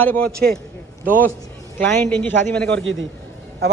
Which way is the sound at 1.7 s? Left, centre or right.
Centre.